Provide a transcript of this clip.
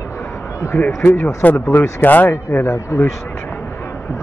Looking at the future, I saw the blue sky and a blue.